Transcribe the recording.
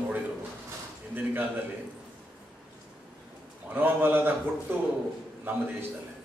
ನೋಡಿದರು ಹಿಂದಿನ ಕಾಲದಲ್ಲಿ ಮನೋಬಲದ ಹುಟ್ಟು ನಮ್ಮ ದೇಶದಲ್ಲೇ.